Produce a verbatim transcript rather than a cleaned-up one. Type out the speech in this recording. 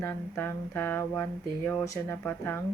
นันตังทาวันติโยชนะปะทัง